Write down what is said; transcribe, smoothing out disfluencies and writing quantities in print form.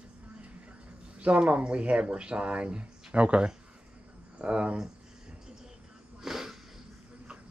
Some of them we had were signed. Okay.